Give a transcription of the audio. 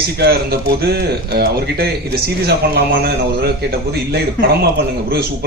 பேசிக்கா இருந்தபோது அவர்கிட்ட இதை சீரியஸா பண்ணலாமான்னு நான் ஒரு தடவை கேட்டபோது, இல்ல இது படமா பண்ணுங்க ப்ரோ, சூப்பர்.